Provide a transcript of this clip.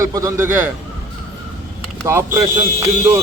ಸಂಕಲ್ಪದೊಂದಿಗೆ ಆಪರೇಷನ್ ಸಿಂಧೂರ್.